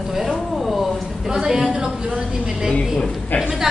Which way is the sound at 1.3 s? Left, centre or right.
Right.